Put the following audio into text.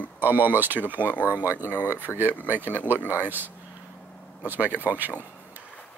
I'm almost to the point where I'm like, you know what, forget making it look nice. Let's make it functional.